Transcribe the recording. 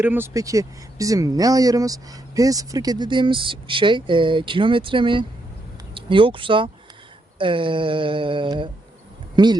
Ayarımız peki bizim ne ayarımız? P02 dediğimiz şey kilometre mi yoksa mil?